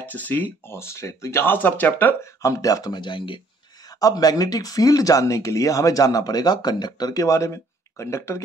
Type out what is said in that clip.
HC Oersted. तो यहां सब चैप्टर हम डेप्थ में जाएंगे। अब मैग्नेटिक फील्ड जानने के लिए हमें जानना पड़ेगा कंडक्टर के बारे में। कंडक्टर।